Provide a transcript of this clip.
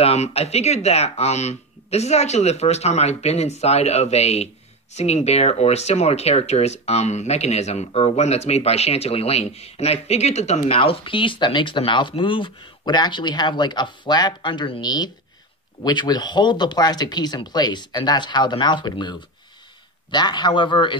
I figured that this is actually the first time I've been inside of a Singing Bear or similar character's mechanism, or one that's made by Chantilly Lane, and I figured that the mouthpiece that makes the mouth move would actually have like a flap underneath which would hold the plastic piece in place, and that's how the mouth would move. That, however, is